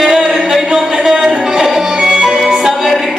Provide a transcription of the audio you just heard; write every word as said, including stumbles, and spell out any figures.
Quererte y no tenerte, saber.